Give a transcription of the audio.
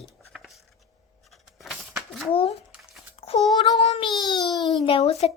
그리고 쿠로미 네오색.